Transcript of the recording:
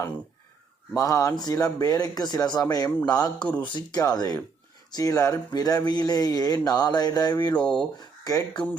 மகான், சில பேருக்கு சில சமயம் நாக்கு ருசிக்காது. சிலர் பிறவியிலேயே நாளடைவிலோ கேட்கும்.